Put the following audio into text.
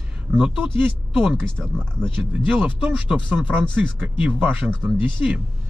Но тут есть тонкость одна. Значит, дело в том, что в Сан-Франциско и в Вашингтон, Д.С.